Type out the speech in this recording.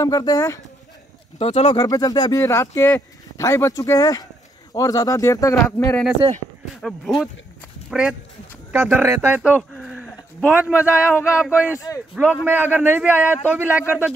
हम करते हैं। तो चलो घर पे चलते हैं। अभी रात के 2:30 बज चुके हैं और ज़्यादा देर तक रात में रहने से भूत प्रेत का डर रहता है। तो बहुत मज़ा आया होगा आपको इस ब्लॉग में, अगर नहीं भी आया है तो भी लाइक कर दो।